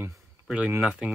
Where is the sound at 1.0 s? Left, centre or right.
Centre.